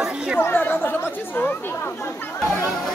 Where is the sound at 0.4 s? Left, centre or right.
Left.